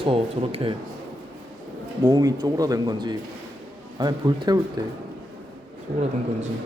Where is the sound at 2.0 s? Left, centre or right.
Centre.